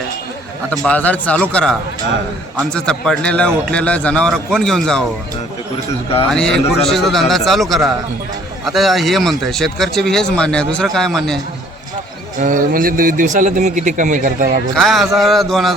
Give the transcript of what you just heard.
आता बाजार चालू करा. आमचं तर पडलेलं उठलेलं जनावर कोण घेऊन जावं आणि हे कृषीचा धंदा चालू करा. आता हे म्हणतंय शेतकऱ्याचे बी हेच मान्य आहे, दुसरं काय मान्य आहे? म्हणजे दिवसाला तुम्ही किती कमी करता बाबा? काय 1000 2000.